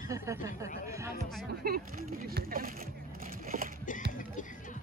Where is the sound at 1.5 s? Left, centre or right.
Right.